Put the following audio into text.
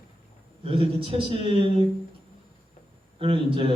여기서 이제 채식을 이제